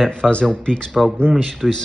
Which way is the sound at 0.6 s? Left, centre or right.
Left.